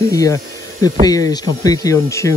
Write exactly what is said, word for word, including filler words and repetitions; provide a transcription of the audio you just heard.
The, uh, the P A is completely untuned.